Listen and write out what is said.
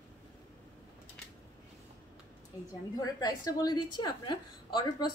এই যে আমি ধরে প্রাইসটা বলে দিচ্ছি, আপনারা অর্ডার।